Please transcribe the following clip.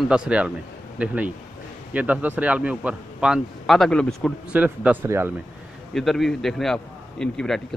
10 रियाल में देख लें, ये 10-10 रियाल में ऊपर 5 आधा किलो बिस्कुट सिर्फ 10 रियाल में। इधर भी देख लें आप इनकी वैरायटी।